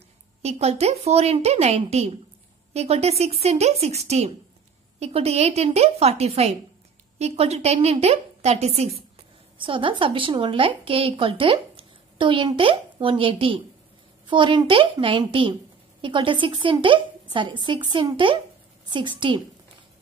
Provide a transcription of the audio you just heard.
Equal to 4 into 90 equal to 6 into 60 equal to 8 into 45 equal to 10 into 36. So அதான் subdivision 1ல k equal to 2 into 180, 4 into 90 equal to 6 into, sorry, 6 into 60.